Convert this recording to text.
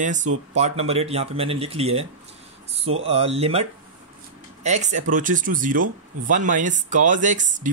So part number 8 यहाँ पे मैंने लिख लिया है। So limit x approaches to 0 1 minus cos x।